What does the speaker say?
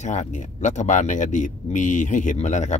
ชาติเนี่ยรัฐบาลในอดีตมีให้เห็นมาแล้วนะครับ